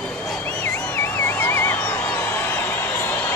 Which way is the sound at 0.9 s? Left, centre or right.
Left.